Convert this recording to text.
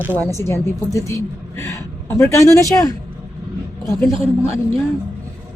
Natuwa na si John D pagdating. Amerikano na siya. Grabe, laki ng mga ano niya.